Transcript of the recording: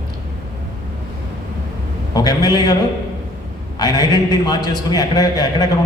ఒక ఎమ్మెల్యే గారు ఆయన ఐడెంటిటీని మార్చేసుకుని ఎక్కడెక్కడ.